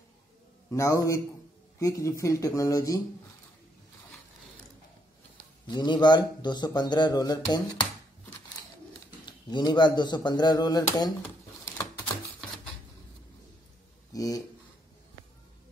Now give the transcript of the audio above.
Now with quick refill technology, Uniball 215 roller pen, Uniball 215 roller pen, ये।